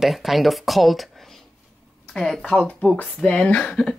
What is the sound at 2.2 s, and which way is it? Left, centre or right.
Speech, centre.